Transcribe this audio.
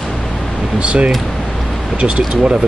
You can see, adjust it to whatever